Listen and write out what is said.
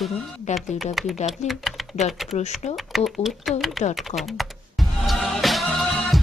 www.proshnouttor.com।